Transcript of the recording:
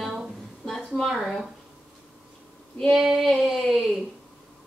Not tomorrow. Yay!